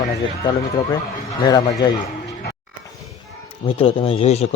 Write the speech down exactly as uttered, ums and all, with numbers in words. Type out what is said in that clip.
છે. ચાલો મિત્રો, આપણે મેળામાં જઈએ. મિત્રો, તમે જોઈ શકો.